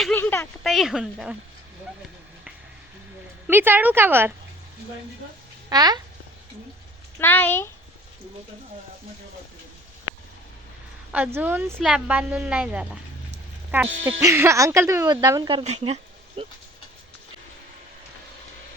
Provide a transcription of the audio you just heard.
टाकता येऊन जाऊन. मी चढू का वर? आ नाही, अजून स्लॅब बांधून नाही झाला का? अंकल, तुम्ही मुद्दामून करताय का?